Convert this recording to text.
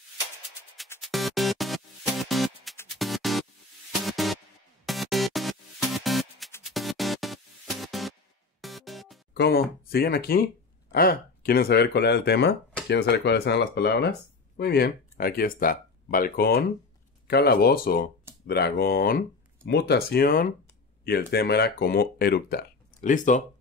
¿Cómo? ¿Siguen aquí? Ah, ¿quieren saber cuál era el tema? ¿Quieren saber cuáles eran las palabras? Muy bien, aquí está. Balcón, calabozo, dragón, mutación y el tema era cómo eructar. ¿Listo?